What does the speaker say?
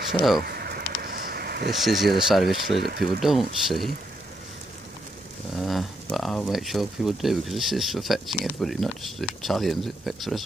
So, this is the other side of Italy that people don't see, but I'll make sure people do, because this is affecting everybody, not just the Italians, it affects the rest.